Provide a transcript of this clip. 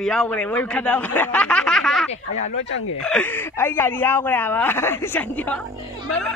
ꯌꯥꯎꯈ꯭ꯔꯦ ꯃꯣꯏ ꯈꯠꯅꯕ꯫ ꯑꯌꯥ, ꯂꯣꯏ ꯆꯪꯉꯦ꯫ ꯑꯩ ꯒꯥꯔꯤ ꯌꯥꯎꯈ꯭ꯔꯦ ꯍꯥꯏꯕ ꯁꯟꯖꯣ꯫